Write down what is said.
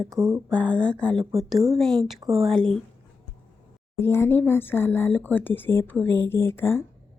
బాగా కలుపుతూ వేయించుకోవాలి. బిర్యానీ మసాలాలు కొద్దిసేపు వేగాక.